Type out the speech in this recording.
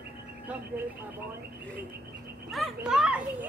Come get it, my boy. My boy.